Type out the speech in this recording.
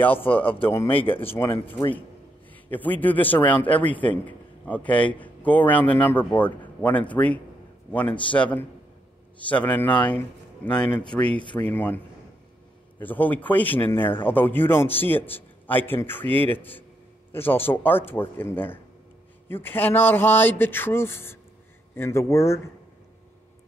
Alpha of the omega is 1 and 3. If we do this around everything, okay, go around the number board, 1 and 3, 1 and 7, 7 and 9, 9 and 3, 3 and 1. There's a whole equation in there, although you don't see it, I can create it. There's also artwork in there. You cannot hide the truth in the Word.